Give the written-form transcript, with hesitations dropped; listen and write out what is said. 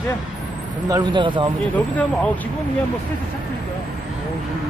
좀 넓은 데 가서 하면 예, 넓은 데 하면 기분 그냥 뭐 스트레스 싹 풀리죠.